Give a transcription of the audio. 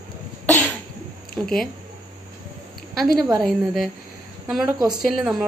Okay, അതിന് പറയുന്നത് നമ്മുടെ ക്വസ്റ്റ്യനിൽ.